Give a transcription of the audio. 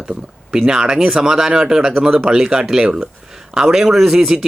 പിന്നെ അടങ്ങി സമാധാനമായിട്ട് കിടക്കുന്നത് പള്ളിക്കാട്ടിലേ ഉള്ളൂ. അവിടെയും കൂടെ ഒരു CCTV.